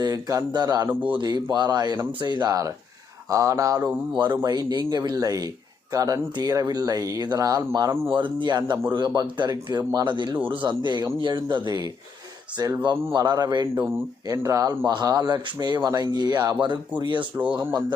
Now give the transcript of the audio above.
கந்தர் அனுபூதி பாராயணம் செய்தார். ஆனாலும் வறுமை நீங்கவில்லை, கடன் தீரவில்லை. இதனால் மனம் வருந்திய அந்த முருக பக்தருக்கு மனதில் ஒரு சந்தேகம் எழுந்தது. செல்வம் வளர வேண்டும் என்றால் மகாலட்சுமியை வணங்கி அவருக்குரிய ஸ்லோகம்.